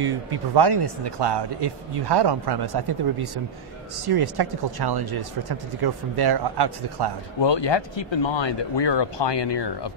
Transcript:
Be providing this in the cloud. If you had on-premise, I think there would be some serious technical challenges for attempting to go from there out to the cloud. Well, you have to keep in mind that we are a pioneer of